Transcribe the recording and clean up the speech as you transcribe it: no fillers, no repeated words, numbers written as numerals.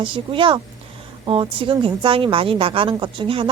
하시고요. 지금 굉장히 많이 나가는 것 중에 하나.